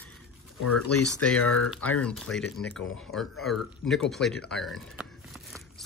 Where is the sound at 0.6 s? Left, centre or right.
Left.